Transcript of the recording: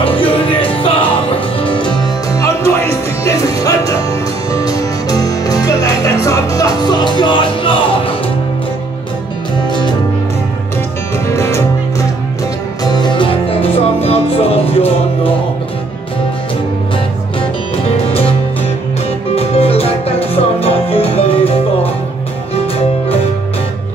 Uniform. I'm not insignificant. Glad that I'm not of your norm. Glad that I'm not of your norm. Glad that I'm not uniform.